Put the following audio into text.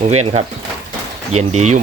มื้อเว็นครับ เย็นดีอยู่